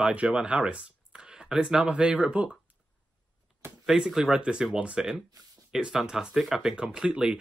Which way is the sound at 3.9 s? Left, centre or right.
Centre.